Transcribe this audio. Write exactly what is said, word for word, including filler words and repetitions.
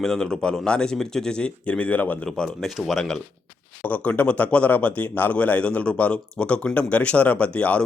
తొమ్మిది వందల రూపాయలు. నాన్ ఏసీ మిర్చి వచ్చేసి ఎనిమిది వేల వంద రూపాయలు. నెక్స్ట్ వరంగల్. ఒక క్వింటం తక్కువ ధర పత్తి నాలుగు వేల ఐదు వందల రూపాయలు. ఒక క్వింటం గరిష్ట ధర పత్తి ఆరు.